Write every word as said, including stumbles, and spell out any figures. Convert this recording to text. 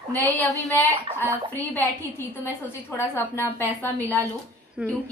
नहीं, अभी मैं फ्री बैठी थी तो मैं सोची थोड़ा सा अपना पैसा मिला लूं, क्योंकि।